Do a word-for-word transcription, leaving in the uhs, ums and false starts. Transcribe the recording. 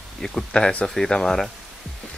ये कुत्ता है सफ़ेद हमारा।